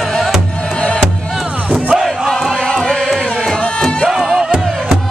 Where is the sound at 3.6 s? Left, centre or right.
Left.